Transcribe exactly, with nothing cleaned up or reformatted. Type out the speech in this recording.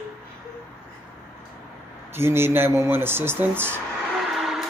Do you need nine one one assistance?